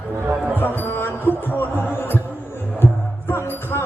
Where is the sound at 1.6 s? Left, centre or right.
Left.